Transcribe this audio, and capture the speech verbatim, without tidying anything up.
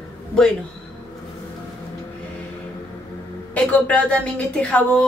Bueno, he comprado también este jabón.